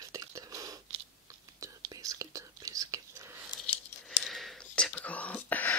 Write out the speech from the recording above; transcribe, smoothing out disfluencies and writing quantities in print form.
Häftigt. Typisk, typisk. Typical.